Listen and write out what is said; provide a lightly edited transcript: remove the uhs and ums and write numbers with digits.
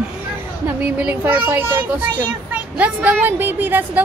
Namimiling firefighter costume. That's the one, baby. That's the